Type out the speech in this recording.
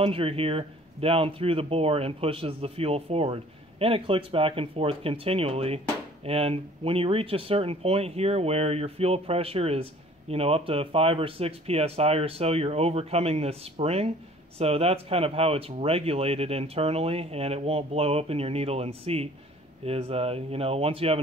Plunger here down through the bore and pushes the fuel forward. And it clicks back and forth continually. And when you reach a certain point here where your fuel pressure is, you know, up to 5 or 6 PSI or so, you're overcoming this spring. So that's kind of how it's regulated internally, and it won't blow open your needle and seat. Is, you know, once you have